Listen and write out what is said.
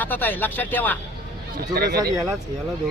हातात आहे, लक्षात ठेवा. यालाच याला.